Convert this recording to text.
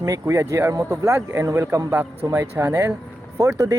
Me, Kuya JR Motovlog, and welcome back to my channel. For today